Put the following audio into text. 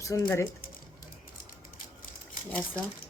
सुंदर आहेत. असं.